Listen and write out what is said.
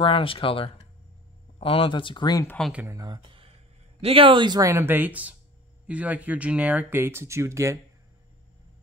Brownish color. I don't know if that's a green pumpkin or not. They got all these random baits. These are like your generic baits that you would get.